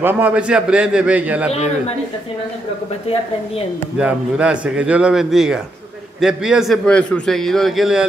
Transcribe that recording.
Vamos a ver si aprende, Bella, la Claro, hermanita, si no se preocupe, estoy aprendiendo. Ya, gracias, que Dios la bendiga. Despídase por sus seguidores, ¿qué le da?